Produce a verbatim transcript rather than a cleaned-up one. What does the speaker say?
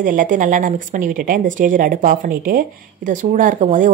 இது எல்லாத்தையும் நல்லா நான் மிக்ஸ் பண்ணி விட்டுட்டேன். இந்த ஸ்டேஜில் அடுப்பு ஆஃப் பண்ணிவிட்டு இதை சூடாக இருக்கும் போதே.